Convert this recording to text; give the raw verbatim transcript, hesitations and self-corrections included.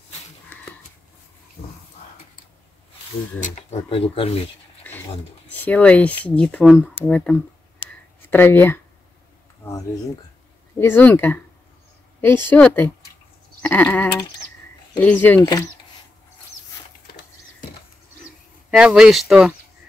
Я пойду кормить банду. Села и сидит вон в этом, в траве. А, Лизунька? Лизунька. Эй, что ты? А-а-а, Лизюнька. А вы что?